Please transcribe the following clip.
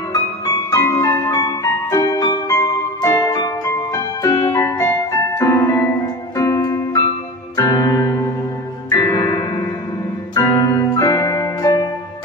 (no speech)